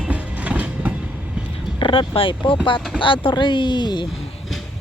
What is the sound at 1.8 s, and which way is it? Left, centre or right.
A woman's voice, left.